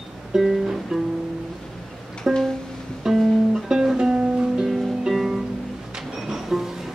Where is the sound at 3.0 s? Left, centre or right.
Centre; by 4.4 s right.